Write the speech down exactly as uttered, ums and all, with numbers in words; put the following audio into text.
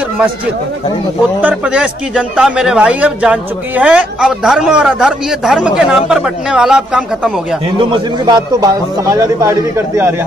मस्जिद। उत्तर प्रदेश की जनता मेरे भाई अब जान चुकी है, अब धर्म और अधर्म, ये धर्म के नाम पर बंटने वाला अब काम खत्म हो गया। हिंदू मुस्लिम की बात तो समाजवादी पार्टी भी करती आ रही है।